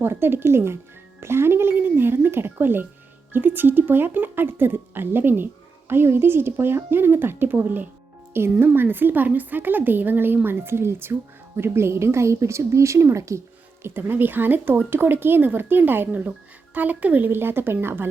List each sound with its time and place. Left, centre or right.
0.0 s speech: right
13.8 s speech: right